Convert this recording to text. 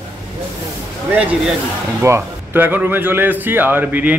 রেয়াজি। বাহ। তো এখন রুমে চলে এসেছি, আর বিরিয়ানি।